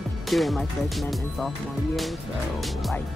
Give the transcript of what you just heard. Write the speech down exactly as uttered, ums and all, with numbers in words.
during my freshman and sophomore year, so I